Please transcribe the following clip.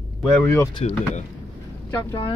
Where are we off to, Leah? Jump Giant.